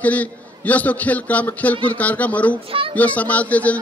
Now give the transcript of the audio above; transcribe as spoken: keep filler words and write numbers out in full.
यस्तो खेल काम खेलकुद कार्यक्रमहरू यो समाजले चाहिँ।